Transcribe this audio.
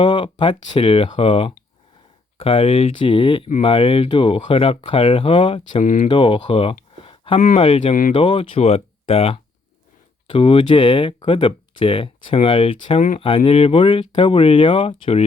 바칠허 갈지 말두 허락할허 정도허 한 말 정도 주었다. 두제 거듭제 청할청 안일불 더불려.